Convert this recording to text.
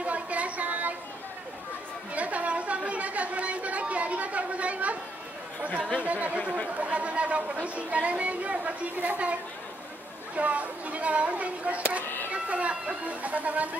いってらっしゃい。皆様お寒い中ご覧いただきありがとうございます。お寒い中です。お風邪などお召しにならないようご注意ください。今日、鬼怒川温泉にご宿泊皆様、よく温まって。